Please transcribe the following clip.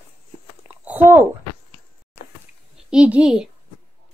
Холл. Иди.